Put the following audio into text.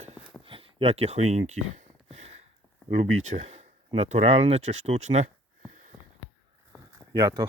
Jakie choinki lubicie? Naturalne czy sztuczne? Ja to